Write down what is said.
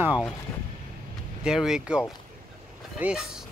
Now, there we go. This